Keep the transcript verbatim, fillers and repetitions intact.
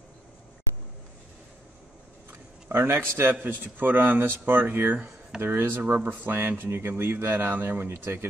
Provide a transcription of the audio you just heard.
Our next step is to put on this part here. There is a rubber flange, and you can leave that on there when you take it.